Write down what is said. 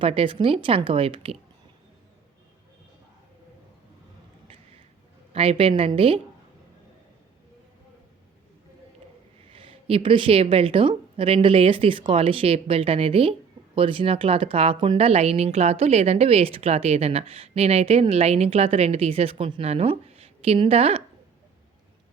పట్టేసుకుని చంక వైపుకి అయిపోయిందండి. ఇప్పుడు shape belt 2 layers తీసుకోవాలి. షేప్ బెల్ట్ అనేది ఒరిజినల్ క్లాత్ కాకుండా లైనింగ్ క్లాత్ లేదంటే వేస్ట్ క్లాత్ ఏదన్నా. నేనైతే లైనింగ్ క్లాత్ 2 తీసేసుకుంటున్నాను. కింద.